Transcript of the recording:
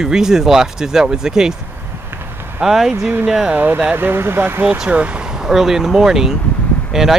Reese's left, if that was the case. I do know that there was a black vulture early in the morning, and I